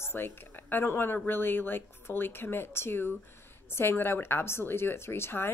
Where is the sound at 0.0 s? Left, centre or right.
Left.